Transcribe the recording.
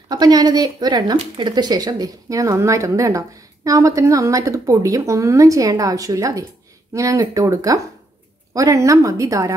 അപ്പം ഞാനത് ഒരെണ്ണം എടുത്ത ശേഷം ദേ ഇങ്ങനെ നന്നായിട്ടൊന്ന് കണ്ടോ, ആകുമ്പോൾ തന്നെ നന്നായിട്ടത് പൊടിയും, ഒന്നും ചെയ്യേണ്ട ആവശ്യമില്ല. ദേ ഇങ്ങനെ അങ്ങ് ഇട്ട് കൊടുക്കുക. ഒരെണ്ണം മതി, ധാരാളം.